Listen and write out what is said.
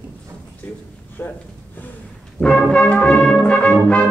Two, set.